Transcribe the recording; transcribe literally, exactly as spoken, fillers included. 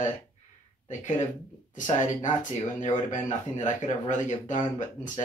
They could have decided not to, and there would have been nothing that I could have really have done, but instead.